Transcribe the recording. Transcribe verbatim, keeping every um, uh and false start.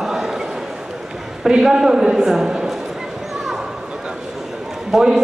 Приготовиться. Бой.